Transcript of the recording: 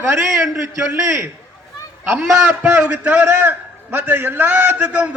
வரி என்று சொல்லி அம்மா அப்பாவுக்கு தவிர மற்ற எல்லாத்துக்கும்.